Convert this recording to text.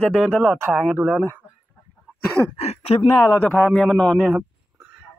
จะเดินตลอดทางอะดูแล้วนะ ทริปหน้าเราจะพาเมียมานอนเนี่ยครับ